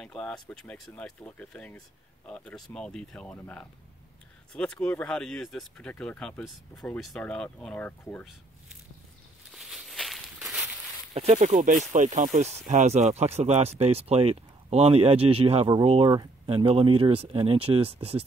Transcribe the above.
Glass, which makes it nice to look at things that are small detail on a map. So let's go over how to use this particular compass before we start out on our course. A typical baseplate compass has a plexiglass base plate. Along the edges you have a ruler and millimeters and inches. This is